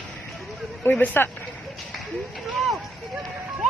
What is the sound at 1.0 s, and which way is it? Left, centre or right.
Speech, left.